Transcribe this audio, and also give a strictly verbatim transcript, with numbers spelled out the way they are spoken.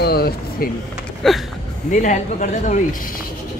नील, help कर दे थोड़ी।